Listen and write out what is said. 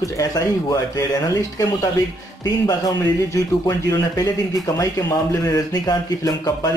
कुछ ऐसा ही हुआ। ट्रेड एनालिस्ट के मुताबिक 3 भाषाओं में रिलीज हुई 2.0 ने पहले दिन की कमाई के मामले में रजनीकांत की फिल्म कबाली।